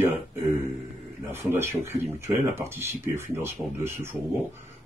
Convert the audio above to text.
Bien, la Fondation Crédit Mutuel a participé au financement de ce fourgon.